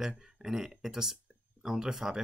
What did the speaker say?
eine etwas andere Farbe.